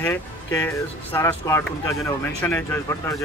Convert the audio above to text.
है कि सारा स्क्वाड उनका जो है वो मेंशन है। Joyce Buttler.